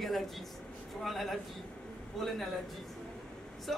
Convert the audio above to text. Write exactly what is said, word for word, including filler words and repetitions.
Allergies, floral allergy, pollen allergies. So.